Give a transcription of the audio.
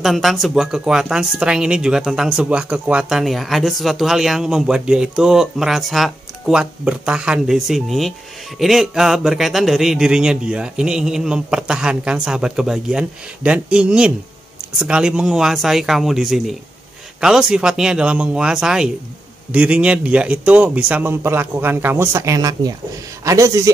Tentang sebuah kekuatan, strength ini juga tentang sebuah kekuatan ya. Ada sesuatu hal yang membuat dia itu merasa kuat bertahan di sini. Ini berkaitan dari dirinya dia. Ini ingin mempertahankan sahabat kebahagiaan dan ingin sekali menguasai kamu di sini. Kalau sifatnya adalah menguasai, dirinya dia itu bisa memperlakukan kamu seenaknya. Ada sisi